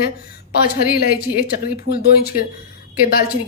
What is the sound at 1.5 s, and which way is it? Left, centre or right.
A woman's voice, left.